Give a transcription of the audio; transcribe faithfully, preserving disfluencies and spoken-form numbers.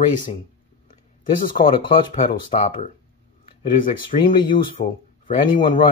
Racing. This is called a clutch pedal stopper. It is extremely useful for anyone running.